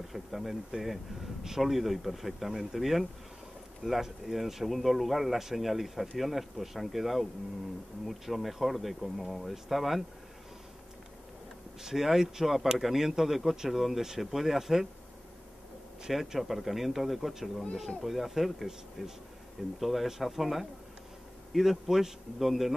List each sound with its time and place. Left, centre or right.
0.1 s speech: centre
11.8 s speech: centre
16.1 s speech: centre